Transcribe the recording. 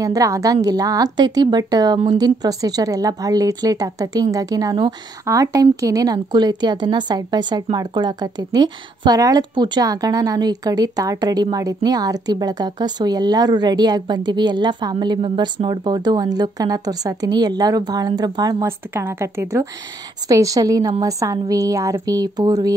ಅಂದ್ರೆ ಆಗಂಗಿಲ್ಲ, ಆಗ್ತೈತಿ, ಬಟ್ ಮುಂದಿನ ಪ್ರೊಸೀಜರ್ ಎಲ್ಲ ಭಾಳ ಲೇಟ್ ಲೇಟ್ ಆಗ್ತೈತಿ. ಹಿಂಗಾಗಿ ನಾನು ಆ ಟೈಮ್ಗೆ ಏನೇನು ಅನುಕೂಲ ಐತಿ ಅದನ್ನು side by side ಮಾಡ್ಕೊಳಕತ್ತಿದ್ನಿ. ಫರಾಳದ ಪೂಜೆ ಆಗೋಣ ನಾನು ಈ ಕಡೆ ತಾಟ್ ರೆಡಿ ಮಾಡಿದ್ನಿ ಆರತಿ ಬೆಳಗಾಕ. ಸೊ ಎಲ್ಲರೂ ರೆಡಿಯಾಗಿ ಬಂದೀವಿ, ಎಲ್ಲ ಫ್ಯಾಮಿಲಿ ಮೆಂಬರ್ಸ್ ನೋಡ್ಬೋದು. ಒಂದು ಲುಕ್ಕನ್ನು ತೋರ್ಸತ್ತೀನಿ. ಎಲ್ಲರೂ ಭಾಳ ಅಂದ್ರೆ ಭಾಳ ಮಸ್ತ್ ಕಾಣಕತ್ತಿದ್ರು. ಸ್ಪೆಷಲಿ ನಮ್ಮ ಸಾನ್ವಿ, ಆರ್ವಿ, ಪೂರ್ವಿ.